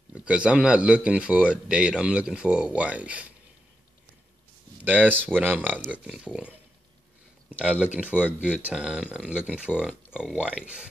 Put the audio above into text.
Because I'm not looking for a date. I'm looking for a wife. That's what I'm out looking for. Not looking for a good time. I'm looking for a wife.